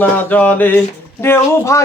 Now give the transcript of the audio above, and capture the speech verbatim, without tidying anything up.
জলে ঢেউ।